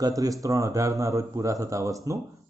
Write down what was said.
31/3/18ના રોજ પૂરા થતા વર્ષનું.